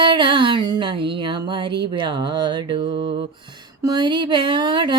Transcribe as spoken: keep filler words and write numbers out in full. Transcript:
ಅಣ್ಣಯ್ಯ ಮರಿಬ್ಯಾಡೋ, ಮರಿಬ್ಯಾಡ.